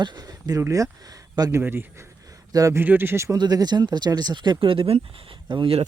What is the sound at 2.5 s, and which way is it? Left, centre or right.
Speech, right.